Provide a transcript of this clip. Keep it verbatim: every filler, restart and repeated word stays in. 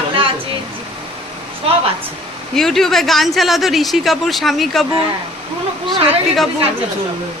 বাংলা আছে, সব আছে। ইউটিউবে গান চালাতো ঋষি কাপুর, শাম্মী কাপুর, হ্যাঁ, পুরোনো পুরোনো শক্তি কাপুর। গান চালাতো।